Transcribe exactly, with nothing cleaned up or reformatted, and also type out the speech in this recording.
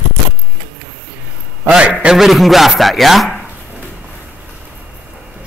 All right, everybody can graph that, yeah?